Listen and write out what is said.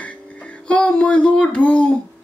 Oh my lord, bro.